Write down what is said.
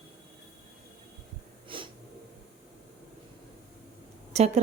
சக்கரை.